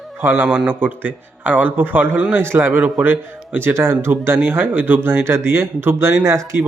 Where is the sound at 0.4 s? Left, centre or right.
Centre; by 6.6 s right.